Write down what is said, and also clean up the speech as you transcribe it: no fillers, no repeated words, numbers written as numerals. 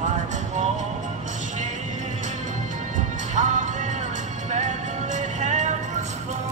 How there in Bethlehem was born.